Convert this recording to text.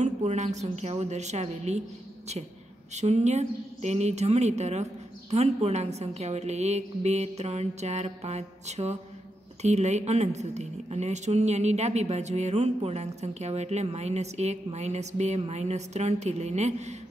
પૂર્ણાંક સંખ્યાઓ દર્શાવેલી છે. શૂન્ય તેની જમણી તરફ ધન પૂર્ણાંક સંખ્યાઓ એટલે 1, 2, 3, 4, 5, 6થી લઈ અનંત સુધીની, અને શૂન્યની ડાબી બાજુએ ઋણ પૂર્ણાંક સંખ્યાઓ એટલે -1, -2, -3થી લઈને.